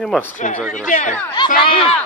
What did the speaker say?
Nie ma z kim zagrać. No.